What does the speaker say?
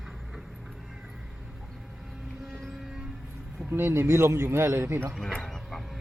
พวกนี้นี่มีลมอยู่ไม่ได้เลยนะพี่เนาะ ไม่ได้ครับปั๊ม